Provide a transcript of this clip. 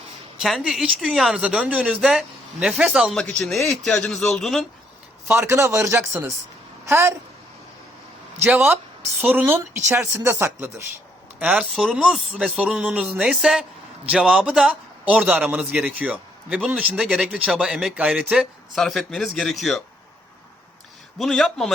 Kendi iç dünyanıza döndüğünüzde nefes almak için neye ihtiyacınız olduğunun farkına varacaksınız. Her cevap sorunun içerisinde saklıdır. Eğer sorunuz ve sorununuz neyse cevabı da orada aramanız gerekiyor. Ve bunun için de gerekli çaba, emek, gayreti sarf etmeniz gerekiyor. Bunu yapmama